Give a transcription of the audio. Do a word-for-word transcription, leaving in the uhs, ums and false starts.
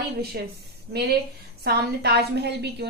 Wishes, मेरे सामने ताजमहल भी क्यों।